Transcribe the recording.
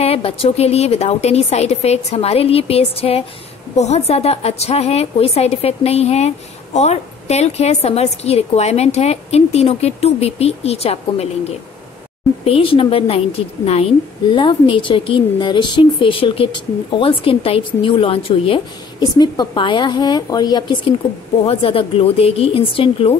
है बच्चों के लिए without any side effects, हमारे लिए पेस्ट है, बहुत ज़्यादा अच्छा है, कोई साइड इफेक्ट नहीं है और टेल्क है, समर्स की रिक्वायरमेंट है। इन तीनों के 2 BP each आपको मिलेंगे। Page number 99, love nature की nourishing facial kit all skin types new launch हुई है। इसमें पपाया है और ये आपकी स्किन को बहुत ज़्यादा ग्लो देगी, इंस्टेंट ग्लो।